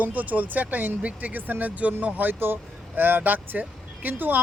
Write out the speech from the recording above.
তদন্ত চলছে, একটা ইনভেস্টিগেশনের জন্য হয়তো ডাকছে, কিন্তু।